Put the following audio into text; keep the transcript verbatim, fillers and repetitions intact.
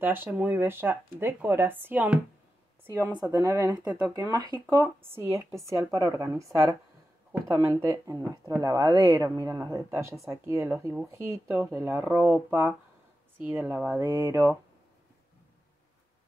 Detalle, muy bella decoración. Sí, vamos a tener en este toque mágico, sí, especial para organizar justamente en nuestro lavadero. Miren los detalles aquí de los dibujitos, de la ropa, sí, del lavadero.